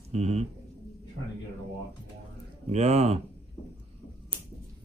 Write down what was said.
Mm-hmm. Trying to get her to walk more. Yeah.